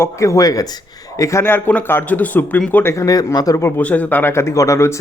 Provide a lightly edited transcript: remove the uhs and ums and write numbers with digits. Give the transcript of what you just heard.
পক্ষে হয়ে গেছে। এখানে আর কোনো কার্যত সুপ্রিম কোর্ট এখানে মাথার উপর বসে আছে, তার একাধিক অর্ডার রয়েছে।